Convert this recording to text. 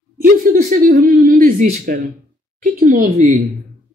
E eu fico assim, o Raimundo não desiste, cara. O que que move?